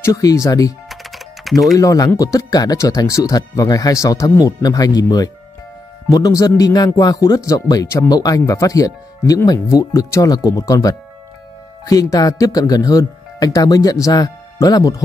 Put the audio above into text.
Trước khi ra đi. Nỗi lo lắng của tất cả đã trở thành sự thật vào ngày 26 tháng 1 năm 2010. Một nông dân đi ngang qua khu đất rộng 700 mẫu Anh và phát hiện những mảnh vụn được cho là của một con vật. Khi anh ta tiếp cận gần hơn, anh ta mới nhận ra đó là một.